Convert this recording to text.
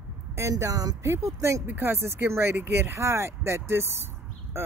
And people think because it's getting ready to get hot that this